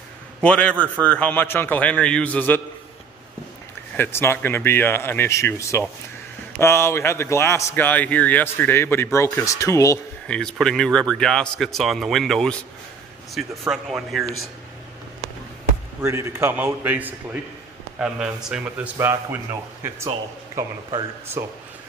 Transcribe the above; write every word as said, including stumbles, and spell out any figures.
Whatever, for how much Uncle Henry uses it, it's not gonna be a, an issue. So uh, we had the glass guy here yesterday, but he broke his tool. He's putting new rubber gaskets on the windows. See the front one here is ready to come out basically. And then same with this back window, it's all coming apart. So.